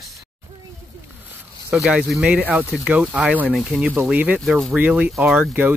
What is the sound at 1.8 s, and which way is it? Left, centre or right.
Speech, centre.